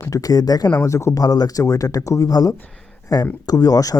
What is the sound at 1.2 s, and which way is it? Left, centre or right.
Speech, left.